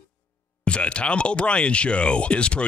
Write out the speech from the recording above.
The Tom O'Brien Show is produced.